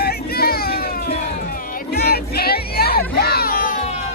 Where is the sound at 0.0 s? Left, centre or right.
Left.